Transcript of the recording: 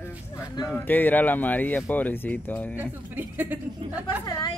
¿Qué dirá la María, pobrecito? Está sufriendo. No pasa nada.